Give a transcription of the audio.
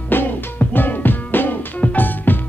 (no speech)